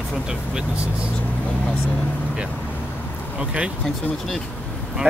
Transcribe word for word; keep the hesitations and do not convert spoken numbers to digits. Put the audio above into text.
In front of witnesses. I'll pass that on. Yeah. Okay. Thanks very much indeed. All